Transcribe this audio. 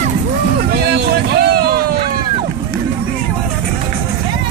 Look at that boy go!